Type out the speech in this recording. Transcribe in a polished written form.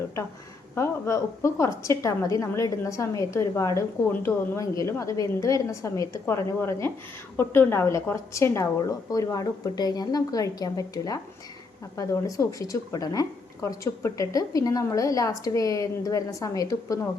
കേട്ടോ. അപ്പോൾ ഉപ്പ് കുറച്ചിട്ടാൽ മതി. നമ്മൾ ഇടുന്ന സമയത്ത് ഒരുപാട് കൂൺ തോന്നുമെങ്കിലും അത് വെന്ത് വരുന്ന സമയത്ത് കുറഞ്ഞ് കുറഞ്ഞ് ഒട്ടും ഉണ്ടാവില്ല, കുറച്ചേ ഉണ്ടാവുള്ളൂ. അപ്പോൾ ഒരുപാട് ഉപ്പിട്ട് കഴിഞ്ഞാൽ നമുക്ക് കഴിക്കാൻ പറ്റില്ല. അപ്പോൾ അതുകൊണ്ട് സൂക്ഷിച്ച് ഉപ്പിടണേ. കുറച്ച് ഉപ്പിട്ടിട്ട് പിന്നെ നമ്മൾ ലാസ്റ്റ് വെന്ത് വരുന്ന സമയത്ത് ഉപ്പ് നോക്കി.